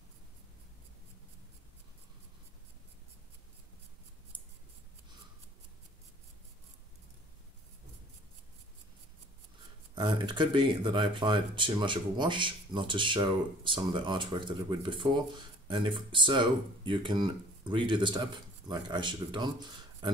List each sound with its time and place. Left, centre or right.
9.9 s speech: centre